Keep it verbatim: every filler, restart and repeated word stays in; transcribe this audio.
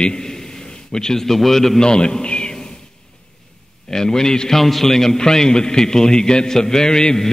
Which is the word of knowledge. And when he's counseling and praying with people, he gets a very